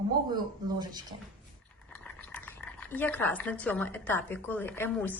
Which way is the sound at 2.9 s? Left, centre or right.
Centre.